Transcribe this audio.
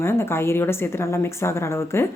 இந்த காய்கறியோடு சேர்த்து நல்லா மிக்ஸ் ஆகிற அளவுக்கு.